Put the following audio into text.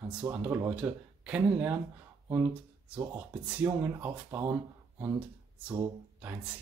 Kannst du andere Leute kennenlernen und so auch Beziehungen aufbauen und so dein Ziel.